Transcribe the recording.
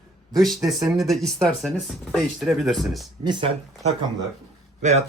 Dış desenini de isterseniz değiştirebilirsiniz. Misal takımlı veya